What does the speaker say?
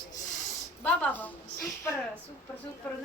Baba Baba, super super super.